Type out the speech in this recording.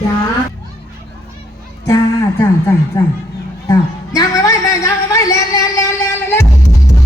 จ้า จ้า จ้า จ้า จ้า จ้า ย่างไวๆ แม่ ย่างไวๆ แล่น แล่น แล่น แล่น แล่น